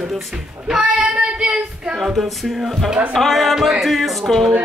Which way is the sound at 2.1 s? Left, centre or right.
Centre.